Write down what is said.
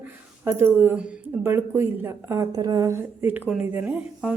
ಅದು ಬಳುಕು ಇಲ್ಲ, ಆ ಥರ ಇಟ್ಕೊಂಡಿದ್ದೇನೆ.